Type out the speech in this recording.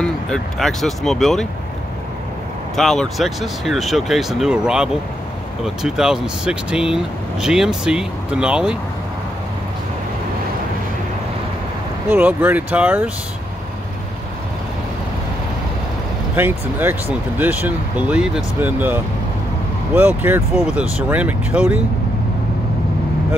At Access to Mobility, Tyler, Texas, here to showcase a new arrival of a 2016 GMC Denali. A little upgraded tires. Paint's in excellent condition. Believe it's been well cared for with a ceramic coating.